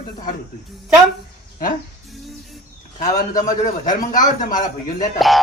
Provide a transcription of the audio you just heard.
તો સારું હતું. ચમ? હા, ખાવાનું તમારા જોડે વધારે મંગાવો ને તો મારા ભાઈઓને લેતા.